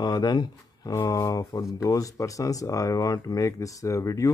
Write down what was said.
Then for those persons I want to make this video.